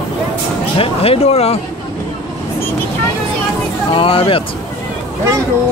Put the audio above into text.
Hej då då. Ja, jag vet. Hej då.